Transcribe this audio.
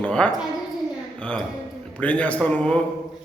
చదువుతున్నాను. ఇప్పుడు ఏం చేస్తావు నువ్వు?